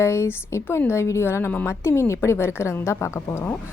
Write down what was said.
Guys, இப்போ இந்த வீடியோவில் நம்ம மத்தி மீன் எப்படி வறுக்கிறதுன்னு தான் பார்க்க போகிறோம்.